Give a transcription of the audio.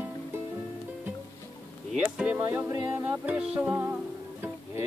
Если мое время пришло.